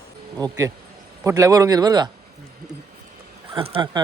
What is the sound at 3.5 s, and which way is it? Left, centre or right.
Speech, right.